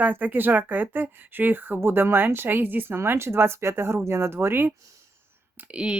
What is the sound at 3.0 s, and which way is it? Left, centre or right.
Speech, right.